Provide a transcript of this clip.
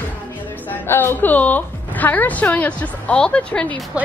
On the other side. Oh, cool. Kyra's showing us just all the trendy places.